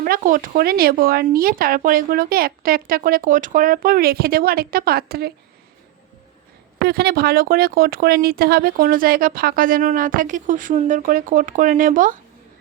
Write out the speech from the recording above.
আমরা কোট করে নেব। আর নিয়ে তারপর এগুলোকে একটা একটা করে কোট করার পর রেখে দেবো আরেকটা পাত্রে। তো এখানে ভালো করে কোট করে নিতে হবে, কোনো জায়গা ফাঁকা যেন না থাকে, খুব সুন্দর করে কোট করে নেব।